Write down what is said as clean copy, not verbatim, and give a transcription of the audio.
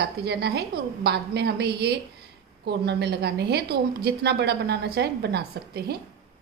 लगाते जाना है और बाद में हमें ये कॉर्नर में लगाने हैं, तो जितना बड़ा बनाना चाहे बना सकते हैं।